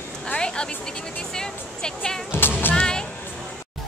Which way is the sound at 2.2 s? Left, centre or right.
Left.